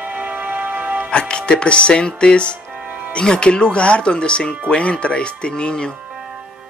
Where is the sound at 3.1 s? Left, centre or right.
Left.